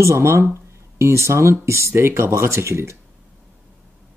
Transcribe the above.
Bu zaman insanın istəyi qabağa çəkilir.